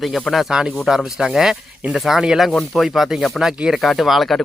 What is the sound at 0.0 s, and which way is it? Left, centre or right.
Speech, centre.